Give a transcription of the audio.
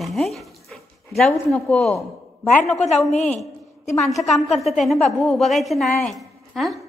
जाऊच नको बाहेर, नको जाऊ मी. ती माणसं काम करतात आहे ना बाबू, बघायचं नाही. हां.